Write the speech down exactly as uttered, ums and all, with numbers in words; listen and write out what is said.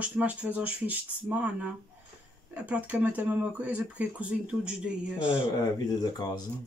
Gosto mais de fazer aos fins de semana. É praticamente a mesma coisa, porque eu cozinho todos os dias. É, é a vida da casa.